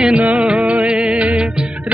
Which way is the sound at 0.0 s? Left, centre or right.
Right.